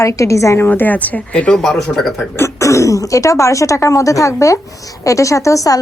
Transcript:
আরেকটা ডিজাইনের মধ্যে আছে। এটাও 1200 টাকা থাকবে। এটাও 1200 টাকার মধ্যে থাকবে। এটার সাথেও।